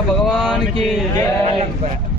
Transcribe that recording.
భగవానికి.